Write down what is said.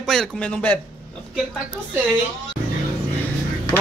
Pra ele comer, não bebe. É porque ele tá com sede.